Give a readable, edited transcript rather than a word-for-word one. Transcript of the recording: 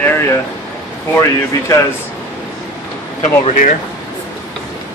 Area for you because come over here.